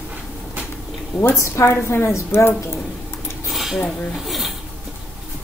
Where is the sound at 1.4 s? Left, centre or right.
Left.